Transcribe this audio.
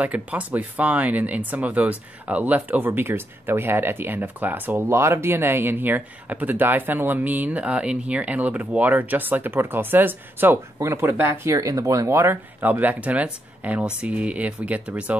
I could possibly find in some of those leftover beakers that we had at the end of class. So a lot of DNA in here. I put the diphenylamine in here and a little bit of water, just like the protocol says. So we're going to put it back here in the boiling water, and I'll be back in 10 minutes, and we'll see if we get the result.